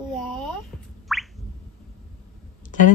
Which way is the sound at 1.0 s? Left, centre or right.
Centre.